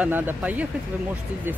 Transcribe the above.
Надо поехать, вы можете здесь.